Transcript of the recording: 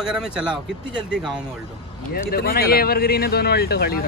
वगैरह में चलाओ, कितनी चलती है गाँव में ऑल्टो? ये देखो ना, ये एवरग्रीन है, दोनों ऑल्टो खड़ी।